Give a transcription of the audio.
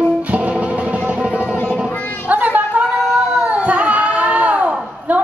Ở đây bà con ơi. Chào.